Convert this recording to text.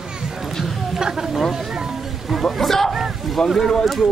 Muvhangeri wacho.